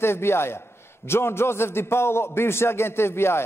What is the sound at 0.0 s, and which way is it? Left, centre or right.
A man's voice, left.